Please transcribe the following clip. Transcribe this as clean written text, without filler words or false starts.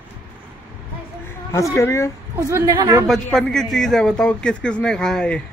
हंस करिए। उस बंदे का ये बचपन की चीज है, बताओ किस किस ने खाया ये।